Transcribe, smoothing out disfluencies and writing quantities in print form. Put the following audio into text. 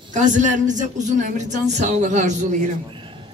Qazilərimizə uzun ömür, can sağlığı arzulayıram.